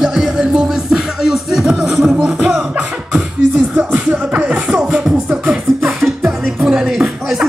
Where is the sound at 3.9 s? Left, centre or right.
Centre.